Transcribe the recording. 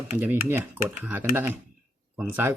มันจะมีเนี่ยกดหากันได้ ฝั่งซ้าย